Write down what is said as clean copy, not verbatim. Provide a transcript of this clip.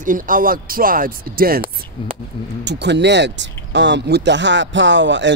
In our tribes dance to connect with the higher power.